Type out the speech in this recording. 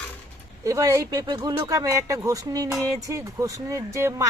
এবার এই পেঁপেগুলোকে আমি একটা ঘষনি নিয়েছি। ঘষনির যে